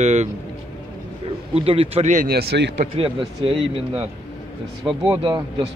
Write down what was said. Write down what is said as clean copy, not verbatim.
Удовлетворения своих потребностей, а именно свобода,